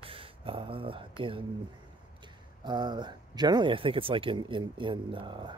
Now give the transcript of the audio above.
Generally, I think it's like in